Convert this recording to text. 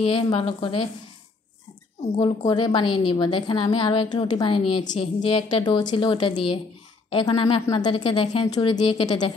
ভালো করে গোল করে বানিয়ে নিব। দেখেন আমি আরও একটা রুটি বানিয়ে নিয়েছি, যে একটা ডো ছিল ওটা দিয়ে। এখন আমি আপনাদেরকে দেখেন ছুরি দিয়ে কেটে দেখা।